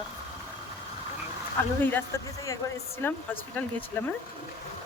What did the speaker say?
আমি এই রাস্তা দিয়ে একবার এসেছিলাম, হসপিটাল গিয়েছিলাম। হ্যাঁ।